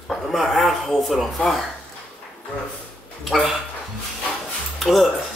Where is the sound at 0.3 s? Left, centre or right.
Centre.